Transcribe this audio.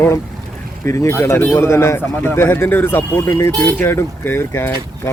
പിരിഞ്ഞു നിൽക്കുകയാണ്. അതുപോലെ തന്നെ ഇദ്ദേഹത്തിന്റെ ഒരു സപ്പോർട്ട് ഉണ്ടെങ്കിൽ തീർച്ചയായിട്ടും.